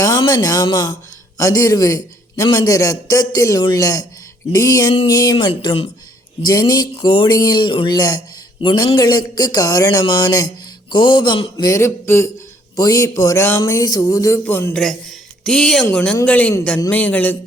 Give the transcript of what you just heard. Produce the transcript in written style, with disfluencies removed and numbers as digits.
ராமநாமா அதிர்வு நமது இரத்தத்தில் உள்ள DNA மற்றும் ஜெனிக் கோடிங்கில் உள்ள குணங்களுக்கு காரணமான கோபம், வெறுப்பு, பொய், பொறாமை, சூது போன்ற தீய குணங்களின் தன்மைகளுக்கு.